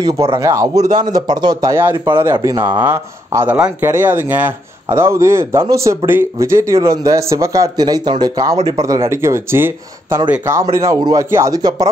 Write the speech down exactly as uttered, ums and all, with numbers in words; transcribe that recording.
போடுறாங்க. அவர் தான் இந்த படத்தோட தயாரிப்பாளர் அப்படின்னா அதெல்லாம் கிடையாதுங்க. அதாவது தனுஷ் எப்படி விஜய் டிவியில் இருந்த சிவகார்த்தினை தன்னுடைய காமெடி படத்தில் நடிக்க வச்சு தன்னுடைய காமெடினா உருவாக்கி அதுக்கப்புறம்.